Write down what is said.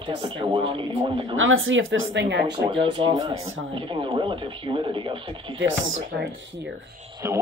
This thing on. I'm gonna see if this thing actually goes off this time. Giving a relative humidity of 67%. This right here.